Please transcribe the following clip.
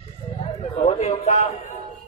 बहुत ही उम्दा।